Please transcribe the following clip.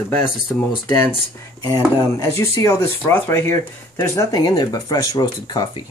The best, it's the most dense, and as you see all this froth right here, there's nothing in there but fresh roasted coffee.